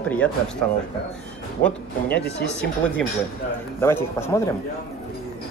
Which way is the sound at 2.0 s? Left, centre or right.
Left.